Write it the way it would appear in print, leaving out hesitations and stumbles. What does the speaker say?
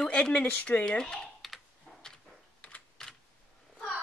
Administrator.